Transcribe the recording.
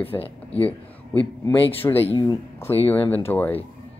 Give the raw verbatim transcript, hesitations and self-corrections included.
You, we make sure that you clear your inventory.